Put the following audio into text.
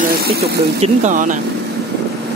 Cái trục đường chính của họ nè.